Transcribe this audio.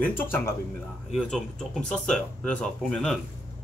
왼쪽 장갑입니다. 이거 좀 조금 썼어요. 그래서 보면은.